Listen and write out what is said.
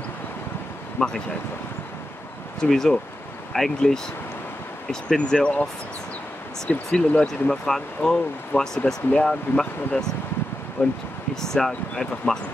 Mache ich einfach. Sowieso. Eigentlich, ich bin sehr oft, es gibt viele Leute, die mal fragen, oh, wo hast du das gelernt, wie macht man das? Und ich sage einfach machen.